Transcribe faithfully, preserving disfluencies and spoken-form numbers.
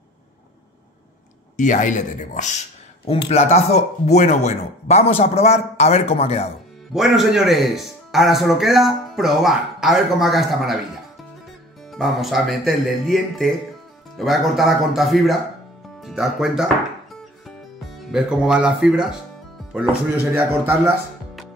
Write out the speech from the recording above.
Y ahí le tenemos. Un platazo bueno, bueno. Vamos a probar a ver cómo ha quedado. Bueno, señores, ahora solo queda probar a ver cómo ha quedado esta maravilla. Vamos a meterle el diente. Lo voy a cortar a cortafibra. Si te das cuenta, ¿ves cómo van las fibras? Pues lo suyo sería cortarlas.